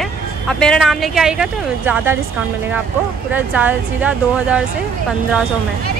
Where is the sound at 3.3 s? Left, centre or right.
Centre.